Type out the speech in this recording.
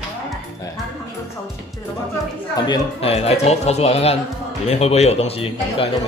哎，旁边都是抽屉，这个都抽屉。旁边，哎，来抽抽出来看看，里面会不会有东西？我们刚才都没。